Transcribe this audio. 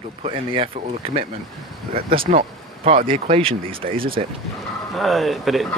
Or put in the effort or the commitment. That's not part of the equation these days, is it? But